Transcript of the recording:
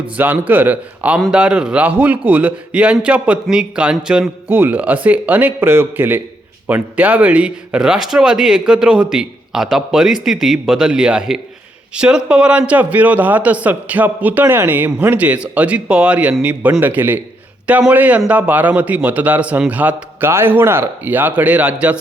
जानकर, आमदार राहुल कुल यांच्या पत्नी कांचन कुल असे अनेक प्रयोग केले. पण त्यावेळी राष्ट्रवादी एकत्र होती. आता परिस्थिती बदलली आहे. शरद पवारांच्या विरोधात सख्ख्या पुतण्याने म्हणजेच अजित पवार यांनी बंड केले. त्यामुळे यंदा बारामती मतदारसंघात काय होणार याकडे राज्यात.